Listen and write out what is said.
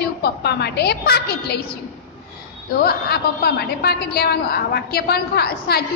પપ્પા માટે પાકીટ લઈશું. તો આ પપ્પા માટે પાકીટ લેવાનું, આ વાક્ય પણ સાચું.